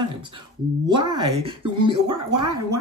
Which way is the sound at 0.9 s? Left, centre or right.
Centre.